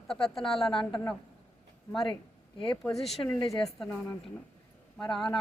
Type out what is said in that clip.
పెత్తనాలు అని అంటున్నావు, మరి ఏ పొజిషన్ నుండి చేస్తున్నావు అని అంటున్నావు. మరి.